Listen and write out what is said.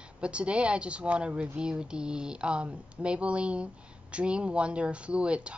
But today I just want to review the Maybelline Dream Wonder Fluid.